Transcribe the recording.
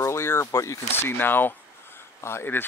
Earlier, but you can see now it is